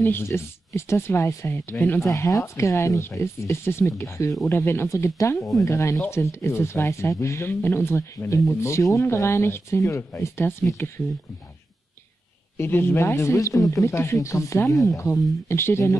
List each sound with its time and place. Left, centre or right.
0.0 s speech: left
2.1 s speech: left
12.5 s speech: left